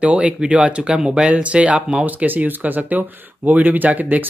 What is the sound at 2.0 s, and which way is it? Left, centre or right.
Speech, right.